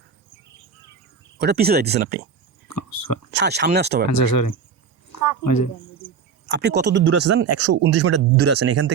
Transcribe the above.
ওটা পিছিয়ে যাইতেছেন আপনি। সামনে আসতে হবে। আচ্ছা, সরি। ওই যে। আপনি কত দূর দূরে আছেন? 129 মিটার দূরে আছেন এখান থেকে।